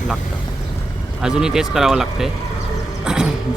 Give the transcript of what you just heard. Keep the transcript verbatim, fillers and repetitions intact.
लागतं. अजूनही तेच करावं लागतं आहे.